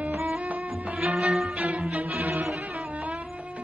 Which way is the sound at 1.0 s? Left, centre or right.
Centre.